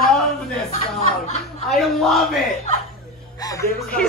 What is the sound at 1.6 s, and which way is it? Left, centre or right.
Speech, centre.